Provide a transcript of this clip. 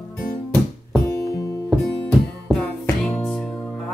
And I think to